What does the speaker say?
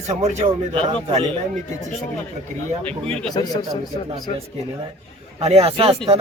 समोरच्या उमेदवाराला झालेला आहे. मी त्याची सगळी प्रक्रिया पूर्णपणे या तालुक्यातला अभ्यास केलेला आहे आणि असं असताना.